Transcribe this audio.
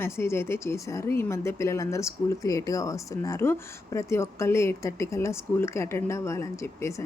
Message అయితే చేశారు. ఈ మధ్య పిల్లలందరూ స్కూల్కి లేట్గా వస్తున్నారు, ప్రతి ఒక్కళ్ళు 8:30 కల్లా స్కూల్కి అటెండ్ అవ్వాలని చెప్పేసి.